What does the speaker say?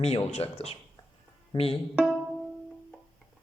Mi olacaktır. Mi.